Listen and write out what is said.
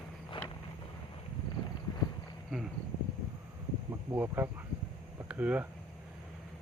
หมักบวบครับ มะเขือ